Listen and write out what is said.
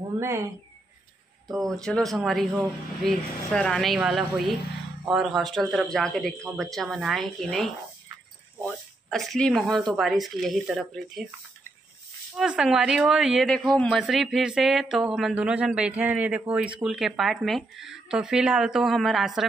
मैं। तो चलो संगवारी हो, अभी सर आने ही वाला होही और हॉस्टल तरफ जाके देखता हूँ बच्चा मन आए हैं कि नहीं। और असली माहौल तो बारिश की यही तरफ रहिथे। तो संगवारी हो, ये देखो मसरी फिर से, तो हमन दोनों झन बैठे हैं, ये देखो स्कूल के पार्ट में। तो फिलहाल तो हमर आश्रम।